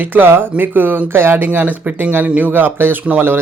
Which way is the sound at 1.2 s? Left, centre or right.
Right.